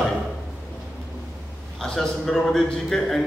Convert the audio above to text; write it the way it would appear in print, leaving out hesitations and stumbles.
आहे. अशा संदर्भामध्ये जी काही.